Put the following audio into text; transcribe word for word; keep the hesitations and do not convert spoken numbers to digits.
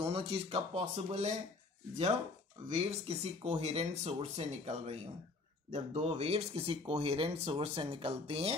दोनों चीज कब पॉसिबल है? जब वेव्स किसी कोहेरेंट सोर्स से निकल रही हों। जब दो वेव्स किसी कोहेरेंट सोर्स से निकलती हैं।